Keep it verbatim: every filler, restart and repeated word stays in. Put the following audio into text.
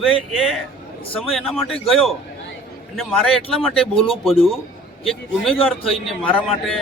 હવે એ સમય એના માટે ગયો અને મારે એટલા માટે બોલવું પડ્યું કે ઉમેદવાર થઈને મારા માટે.